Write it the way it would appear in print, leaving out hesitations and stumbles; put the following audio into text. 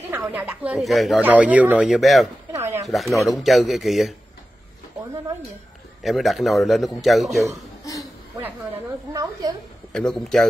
Cái nồi nào đặt lên thì Ok, rồi nồi nhiêu bé không? Cái nồi nào? Đặt cái nồi nó cũng chơi cái kỳ vậy. Ủa nó nói gì vậy? Em mới đặt cái nồi lên nó cũng chơi hết trơn. Ủa đặt nồi nào nó cũng nấu chứ. Em nó cũng chơi.